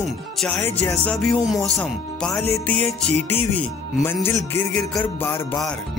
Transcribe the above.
चाहे जैसा भी हो मौसम, पा लेती है चींटी भी मंजिल गिर गिर कर बार बार।